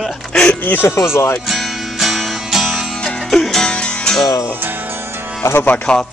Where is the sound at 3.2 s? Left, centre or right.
Centre.